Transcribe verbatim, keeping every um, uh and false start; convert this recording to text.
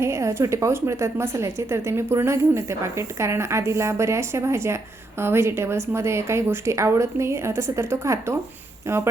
हे छोटे पाऊच मिळतात मसाल्याचे, तर ते मी पूर्ण घेऊन येते पाकिट, कारण आधीला बऱ्याचशा भाज्या व्हेजिटेबल्समध्ये काही गोष्टी आवडत नाही. तसं तर तो खातो, पण.